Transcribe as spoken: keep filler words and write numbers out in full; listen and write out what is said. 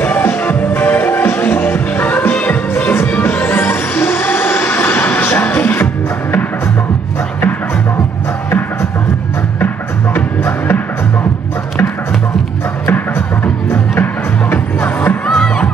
Drop it.